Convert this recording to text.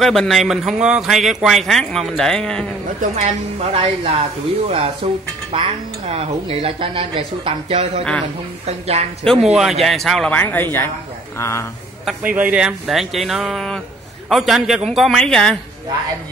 Cái bình này mình không có thay cái quay khác mà mình để. Nói chung em ở đây là chủ yếu là sưu bán hữu nghị là cho anh em về sưu tầm chơi thôi, chứ mình không tân trang. Cứ mua về sau là bán y vậy. À, tắt tivi đi em để anh chị nó. Ố trên kia cũng có máy kìa. Dạ em.